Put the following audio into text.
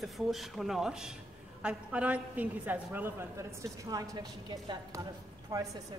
The foot or not, I don't think is as relevant, but it's just trying to actually get that kind of process of